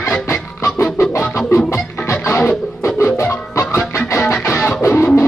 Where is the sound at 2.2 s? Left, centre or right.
Left.